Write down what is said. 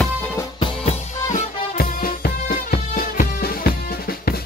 (no speech)